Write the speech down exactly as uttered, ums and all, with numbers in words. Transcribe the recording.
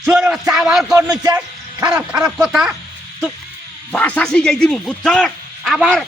শুয়োরের বাচ্চা আবার কর চাস খারাপ খারাপ কথা তো ভাষা শিখাই দিব, বুঝছ? আবার।